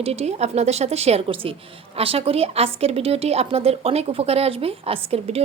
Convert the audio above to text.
আপনাদের সাথে শেয়ার করছি। আশা করি আজকের ভিডিওটি আপনাদের অনেক উপকারে আসবে। আজকের ভিডিও।